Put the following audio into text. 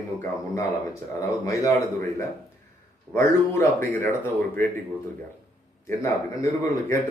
திமுக முன்னாள் அமைச்சர், அதாவது மயிலாடுதுறையில வழுவூர் அப்படிங்கிற இடத்துல ஒரு பேட்டி கொடுத்திருக்காரு. என்ன அப்படின்னா, நிருபர்கள் கேட்டு